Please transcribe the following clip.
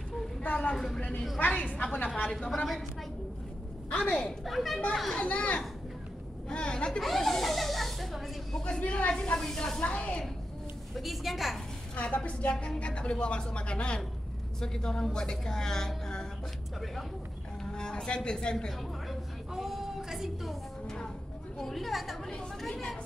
Entahlah budak-budak ni. Faris, apa nak Faris tu? Apa nama? Amir. Makanlah. Ha, nanti pukul 9 Rajin nak pergi kelas lain. Pergi Sejangkang? Ha, tapi Sejangkang kan tak boleh bawa masuk makanan. So kita orang buat dekat apa? Center. Oh, kat situ. Pula tak boleh bawa makanan.